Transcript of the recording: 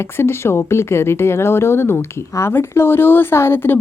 ഷോപ്പിൽ കയറിയിട്ട് ഞങ്ങൾ ഓരോന്ന് നോക്കി. അവിടെയുള്ള ഓരോ സാധനത്തിനും.